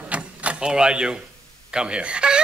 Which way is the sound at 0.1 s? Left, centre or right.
Right.